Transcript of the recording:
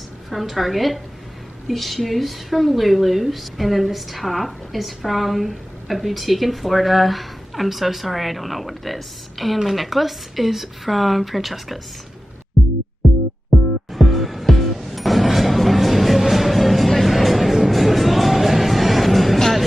From Target. These shoes from Lulu's, and then this top is from a boutique in Florida. I'm so sorry, I don't know what it is. And my necklace is from Francesca's. That